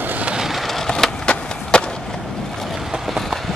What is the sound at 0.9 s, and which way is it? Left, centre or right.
Skateboard, centre.